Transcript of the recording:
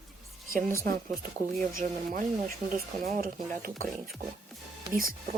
Я не знаю просто, коли я вже нормально почну досконало розмовляти українською. Бісить.